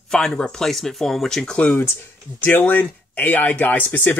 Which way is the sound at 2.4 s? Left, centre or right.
Left.